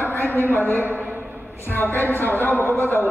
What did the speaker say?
Canh nhưng mà gì? Xào canh xào rau mà không có dầu.